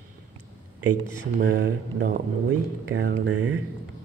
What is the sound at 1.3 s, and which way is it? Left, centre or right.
A man's voice, right.